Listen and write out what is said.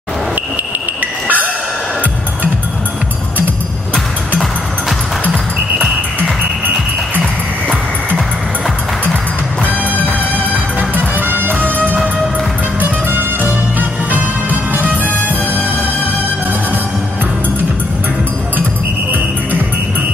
(no speech)